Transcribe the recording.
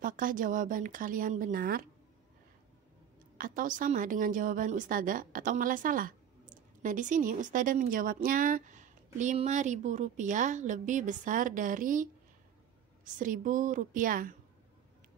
Apakah jawaban kalian benar? Atau sama dengan jawaban Ustazah atau malah salah? Nah, di sini Ustazah menjawabnya Rp5.000 lebih besar dari Rp1.000.